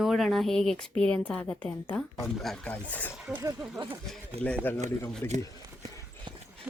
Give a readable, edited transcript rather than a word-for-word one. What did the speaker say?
ನೋಡೋಣ ಹೇಗೆ ಎಕ್ಸ್ಪೀರಿಯನ್ಸ್ ಆಗುತ್ತೆ ಅಂತ. ಗಾಯ್ಸ್, ಇಲ್ಲೇ ಇದ್ದಾಳೆ ನೋಡಿ ನಮ್ಮ ಹುಡುಗಿ.